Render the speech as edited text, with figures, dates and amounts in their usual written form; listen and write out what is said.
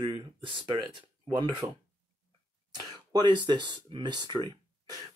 Through the Spirit. Wonderful. What is this mystery?